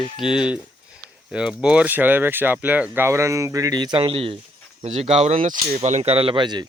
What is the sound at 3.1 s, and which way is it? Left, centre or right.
Speech, right.